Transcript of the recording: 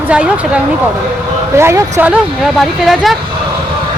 যাই হোক সেটা উনি করেন। তো যাই হোক চলো এবার বাড়ি ফেরা যাক।